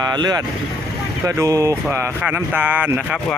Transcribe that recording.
เลือด เพื่อดูค่าน้ำตาลนะครับ